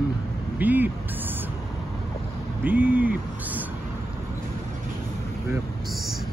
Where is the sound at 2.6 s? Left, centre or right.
Centre.